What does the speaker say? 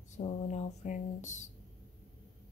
So now friends,